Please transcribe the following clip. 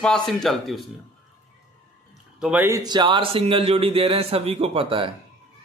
Passing चलती उसमें। तो भाई 4 सिंगल जोड़ी दे रहे हैं, सभी को पता है।